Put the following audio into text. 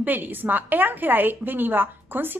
Belisma, e anche lei veniva considerata